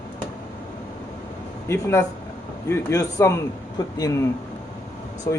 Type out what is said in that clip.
If not, you some put in soy.